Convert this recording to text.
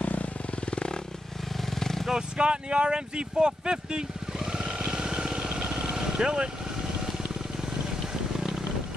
Go Scott in the RMZ 450. Kill it.